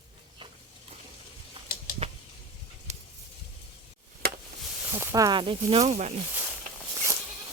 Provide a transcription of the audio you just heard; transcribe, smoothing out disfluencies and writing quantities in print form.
เข้าป่าได้พี่น้องบัดนี้